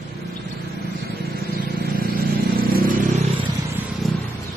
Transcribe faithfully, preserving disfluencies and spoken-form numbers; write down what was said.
(no speech)